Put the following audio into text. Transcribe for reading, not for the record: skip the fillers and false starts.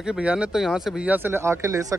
भैया ने, तो यहाँ से भैया से आके ले सकते।